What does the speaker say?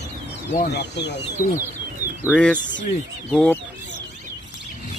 1, 2, Race, 3, go up.